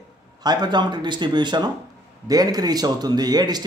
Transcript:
హైపర్జామెట్రిక్ distribution దేనికి reach అవుతుంది, ఏ.